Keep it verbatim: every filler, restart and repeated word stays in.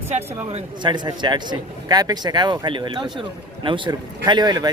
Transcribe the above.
आठशे बाबा. साडेसातशे आठशे. काय अपेक्षा, काय भाव खाली व्हायला? नऊशे रुपये. नऊशे रुपये खाली व्हायला पाहिजे.